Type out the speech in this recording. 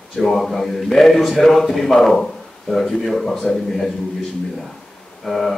지용학 강의를 매주 새로운 테마로 김희옥 박사님이 해주고 계십니다.